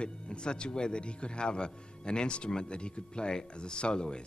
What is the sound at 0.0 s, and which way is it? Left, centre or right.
Speech, left.